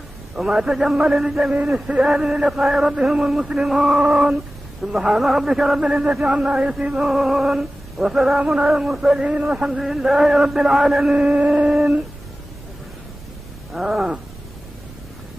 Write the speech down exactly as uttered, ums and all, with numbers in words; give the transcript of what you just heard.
وما تجمل بجميل الثياب للقاء ربهم المسلمون. سبحان ربك رب العزة عما يصفون وسلام على المرسلين والحمد لله رب العالمين. آه.